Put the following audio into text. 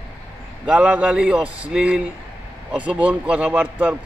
গালাগালি, অশ্লীল, অশোভন কথাবার্তার।